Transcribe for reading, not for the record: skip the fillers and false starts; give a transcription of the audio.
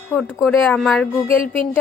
হুট করে আমার গুগল পিনটা।